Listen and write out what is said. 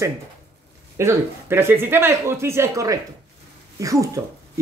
Eso sí. Pero si el sistema de justicia es correcto y justo.